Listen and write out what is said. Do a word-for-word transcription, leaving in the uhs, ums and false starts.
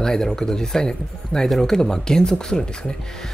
ないだろうけど、実際にないだろうけど、まあ、減速するんですよね。